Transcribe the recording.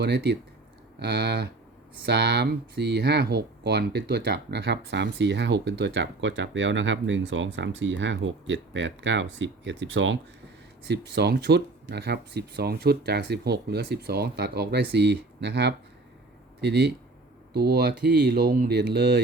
ไหนติด3 4 5 6 ก่อนเป็นตัวจับนะครับ3 4 5 6 เป็นตัวจับก็จับแล้วนะครับ1 2 3 4 5 6 7 8 9 10 11 12 12 ชุดนะครับ12 ชุดจาก 16 เหลือ 12 ตัดออกได้ 4 นะครับ ทีนี้ ตัวที่ลงเด่นเลย